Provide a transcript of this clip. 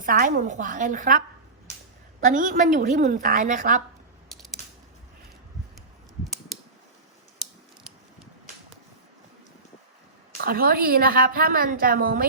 ซ้ายหมุนขวากันครับ ตอนนี้มันอยู่ที่หมุนซ้ายนะครับ ขอโทษทีนะครับ ถ้ามันจะมองไม่